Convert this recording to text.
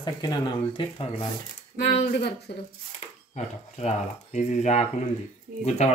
సక్కిన నమిలితే పగలాలి. మామూలుది కొరుకుతుడు. అట రావాల, ఇది రాకుండా ఉంది గుత్త.